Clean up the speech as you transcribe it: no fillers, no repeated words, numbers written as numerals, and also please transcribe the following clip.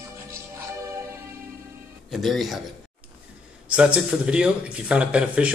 And there you have it. So that's it for the video. If you found it beneficial,